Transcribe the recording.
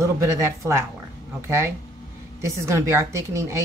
A little bit of that flour, okay? This is going to be our thickening